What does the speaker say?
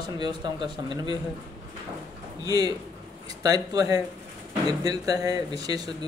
व्यवस्थाओं का समन्वय है, ये स्थायित्व है, निर्दलीयता है, विशेषज्ञ।